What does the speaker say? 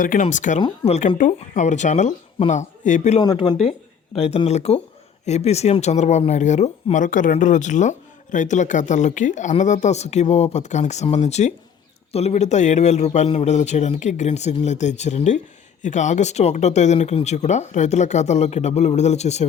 అందరికీ నమస్కారం. Welcome to our channel. మన ఏపీలో ఉన్నటువంటి రైతన్నలకు ఏపీ సీఎం చంద్రబాబు నాయుడు గారు మరొక 2 రోజుల్లో రైతుల ఖాతాల్లోకి అన్నదాత సుఖీభవ పథకానికి సంబంధించి తొలి విడత 7,000 రూపాయలను విడుదల చేయడానికి గ్రీన్ సిగ్నల్ అయితే ఇచ్చారండి. ఇక ఆగస్టు 1వ తేదీ నుంచి కూడా రైతుల ఖాతాల్లోకి డబ్బులు విడుదల చేసే